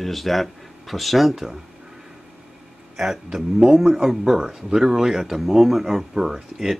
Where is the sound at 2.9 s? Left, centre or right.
Centre.